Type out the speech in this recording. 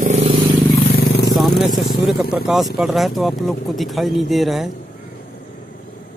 सामने से सूर्य का प्रकाश पड़ रहा है तो आप लोग को दिखाई नहीं दे रहा है।